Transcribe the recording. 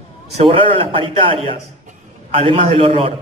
Se borraron las paritarias, además del horror.